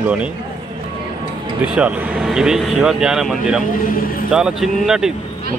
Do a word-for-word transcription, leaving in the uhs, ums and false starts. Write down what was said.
లోని దృశ్యాలు. ఇది శివ ధ్యాన మందిరం. చాలా చిన్నటి.